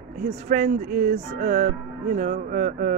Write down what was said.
His friend is, you know,